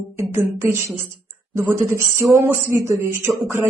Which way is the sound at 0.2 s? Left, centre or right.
Right.